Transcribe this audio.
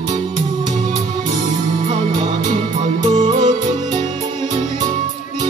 毋通啊，毋通无水。